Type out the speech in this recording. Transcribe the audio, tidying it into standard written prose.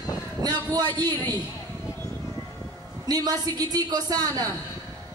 Na kuajiri. Ni masikitiko sana.